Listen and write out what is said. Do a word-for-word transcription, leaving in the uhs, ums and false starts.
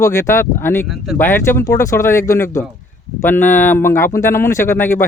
घेतात आणि बाहेरचे पण प्रोडक्ट सोडतात एक दोन एक दोन. हो. पण अं, मग आपण त्यांना म्हणू शकत नाही की बा.